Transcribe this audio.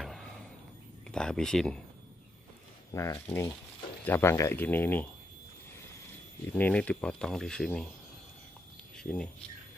Kita habisin. Nah, ini cabang kayak gini ini. Ini dipotong di sini. Sini.